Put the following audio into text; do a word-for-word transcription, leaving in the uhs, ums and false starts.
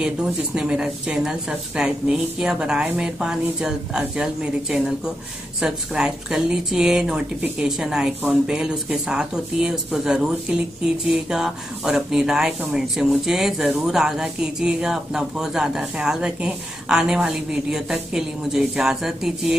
दूँ, जिसने मेरा चैनल सब्सक्राइब नहीं किया, बराए मेहरबानी जल्द अज जल्द मेरे चैनल को सब्सक्राइब कर लीजिए। Notification icon bell उसके साथ होती है, उसको ज़रूर क्लिक कीजिएगा और अपनी राय कमेंट से मुझे ज़रूर आगाह कीजिएगा। अपना बहुत ज़्यादा ख्याल रखें। आने वाली वीडियो तक के लिए मुझे इजाज़त दीजिए।